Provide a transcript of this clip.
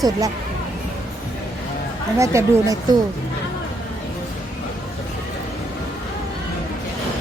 สุดแล้ว แล้วแม่จะดูในตู้